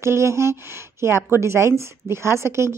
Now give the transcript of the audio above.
के लिए हैं कि आपको डिज़ाइंस दिखा सकें।